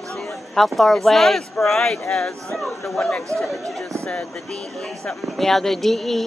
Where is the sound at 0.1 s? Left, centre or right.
Centre.